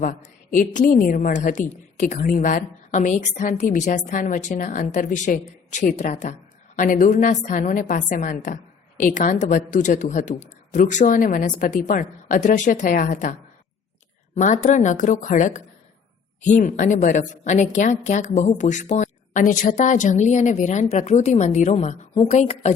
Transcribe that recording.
એટલી નિર્મળ હતી કે ઘણીવાર અમે એક સ્થાનથી બીજા સ્થાન વચ્ચેના અંતર વિશે છેતરાતા અને દૂરના સ્થાનોને પાસે માનતા. એકાંત વધતું જતું હતું. વૃક્ષો અને વનસ્પતિ પણ અદૃશ્ય થયા હતા. માત્ર નકરો ખડક, હિમ અને બરફ અને ક્યાંક ક્યાંક બહુ પુષ્પો. અને છતાં આ જંગલી અને વિરાન પ્રકૃતિ મંદિરોમાં હું કંઈક